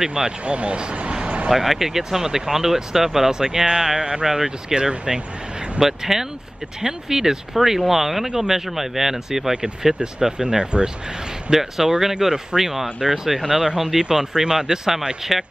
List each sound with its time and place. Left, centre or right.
0.0 s speech: right
0.5 s speech: right
1.1 s vehicle: right
1.5 s speech: centre; by 5.2 s right
5.8 s speech: centre
7.5 s speech: centre
10.6 s speech: right
11.5 s speech: centre
13.4 s speech: centre; by 14.8 s right
15.3 s speech: centre